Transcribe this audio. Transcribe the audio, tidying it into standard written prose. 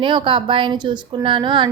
ఒక అబ్బాయిని చూసుకున్నాను.